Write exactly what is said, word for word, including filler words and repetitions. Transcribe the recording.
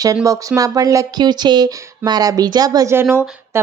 બોક્સમાં પણ લખ્યું છે. મારા બીજા ભજનો.